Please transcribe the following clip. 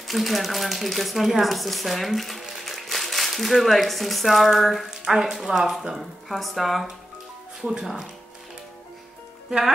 Okay, I'm gonna take this one because it's the same. These are like some sour. I love them. Pasta. Frutta. They're